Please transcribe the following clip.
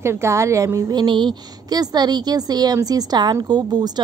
आखिरकार एमीवे ने किस तरीके से एमसी स्टैन को बूस्ट।